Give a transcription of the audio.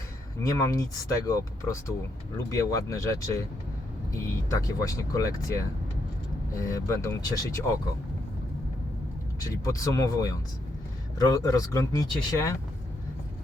Nie mam nic z tego, po prostu lubię ładne rzeczy i takie właśnie kolekcje będą cieszyć oko. Czyli podsumowując, rozglądnijcie się.